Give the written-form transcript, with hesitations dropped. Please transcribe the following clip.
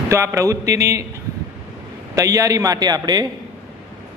તો આ પ્રવૃત્તિની તૈયારી માટે આપણે.